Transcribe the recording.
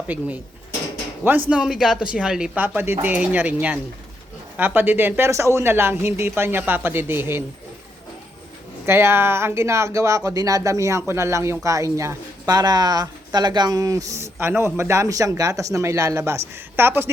Pigmate. Once na humiga to si Harley, papadedehin niya rin yan. Papadedehin. Pero sa una lang, hindi pa niya papadedehin. Kaya ang ginagawa ko, dinadamihan ko na lang yung kain niya para talagang madami siyang gatas na may lalabas. Tapos